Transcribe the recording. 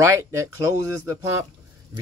Right, that closes the pump. If you